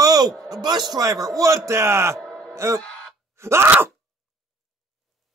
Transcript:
Oh, a bus driver! What the? Ah!